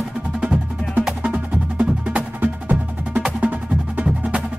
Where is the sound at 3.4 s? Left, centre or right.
Right.